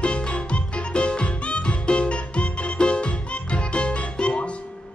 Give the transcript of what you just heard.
Boss.